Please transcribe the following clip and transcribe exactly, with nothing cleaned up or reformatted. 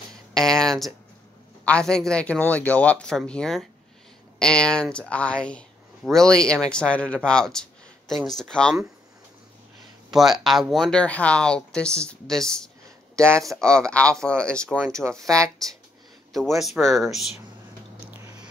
And I think they can only go up from here. And I really am excited about things to come. But I wonder how this is this death of Alpha is going to affect the Whisperers.